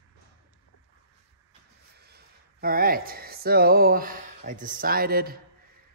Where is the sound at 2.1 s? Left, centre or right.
Right.